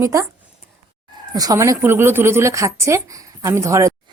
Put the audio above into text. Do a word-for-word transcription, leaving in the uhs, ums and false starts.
মিতা সমানে ফুলগুলো তুলে তুলে খাচ্ছে। আমি ধরে।